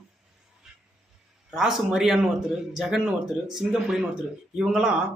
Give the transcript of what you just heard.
ராசு மரியான்னு ஒருத்தர், ஜெகன்னு ஒருத்தர், சிங்கம் புலின்னு ஒருத்தர், இவங்கெல்லாம்.